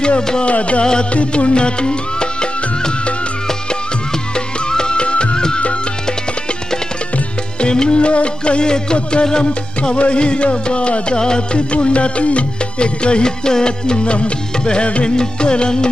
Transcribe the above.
බාධා තිබුණත් පෙම් ලෝකයේ කොතරම් අවහිර බාධා තිබුණත් එක හිත ඇත්නම් බැහැවෙන් කරන්න.